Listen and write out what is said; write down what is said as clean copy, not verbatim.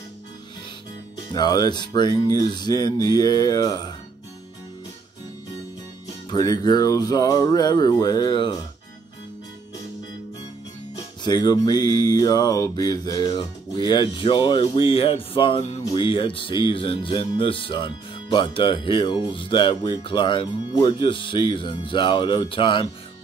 Now that spring is in the air, pretty girls are everywhere. Think of me, I'll be there. We had joy, we had fun, we had seasons in the sun. But the hills that we climbed were just seasons out of time.